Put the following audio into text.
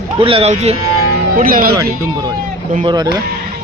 कुठल्या गावची? कुठल्या गावची? डुंबरवाडी. डोंबरवाडी का?